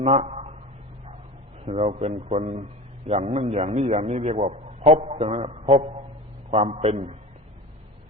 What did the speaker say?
นะ เราเป็นคนอย่างนั้นอย่างนี้อย่างนี้เรียกว่าภพใช่ไหมภพความเป็น